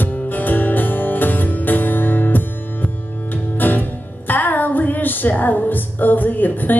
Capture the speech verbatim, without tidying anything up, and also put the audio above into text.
I wish I was of the opinion.